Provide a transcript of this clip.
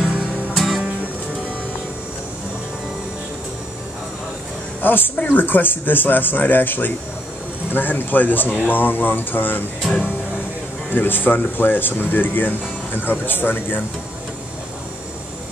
Oh, somebody requested this last night, actually, and I hadn't played this in a long, long time, and it was fun to play it, so I'm going to do it again and hope it's fun again.